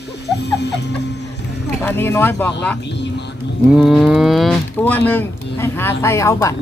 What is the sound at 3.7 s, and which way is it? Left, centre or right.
Speech, centre.